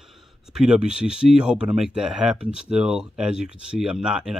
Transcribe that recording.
The PWCC, hoping to make that happen still. As you can see, I'm not in a